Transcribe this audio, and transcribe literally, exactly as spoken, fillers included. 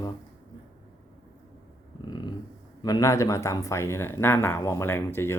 อืมมันน่าจะมาตามไฟนี่แหละ หน้าหนาวอะแมลงมันจะเยอะ